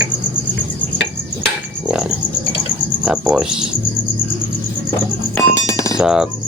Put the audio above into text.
Yan. Tapos sa